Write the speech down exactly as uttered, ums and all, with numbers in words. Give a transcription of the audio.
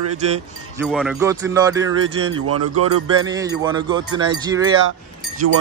Region, you want to go to Northern region, you want to go to Benin, you want to go to Nigeria, you want.